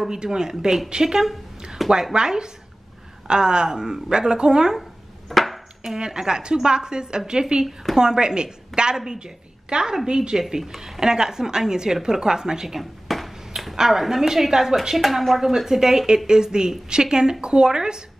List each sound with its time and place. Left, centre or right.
0.1 s a woman's voice: centre
1.8 s a sound: centre
2.1 s a woman's voice: centre
5.3 s chopping: centre
5.9 s a woman's voice: centre
7.6 s speech: centre
8.0 s a woman's voice: centre
10.6 s a woman's voice: centre